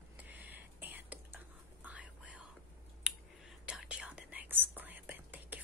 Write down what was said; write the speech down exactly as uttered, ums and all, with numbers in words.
And um, I will talk to you on the next clip, and thank you.